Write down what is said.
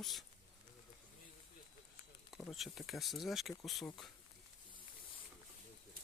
Коротше, таке СЗшки кусок.